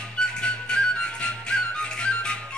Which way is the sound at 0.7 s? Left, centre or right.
Centre.